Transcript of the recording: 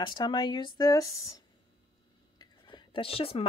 Last time I used this, that's just